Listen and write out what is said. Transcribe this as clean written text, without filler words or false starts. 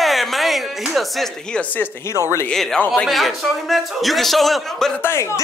Yeah, man. He assistant. He assistant. He don't really edit. I don't think he edit. I can show him that too. You can show him. But the thing,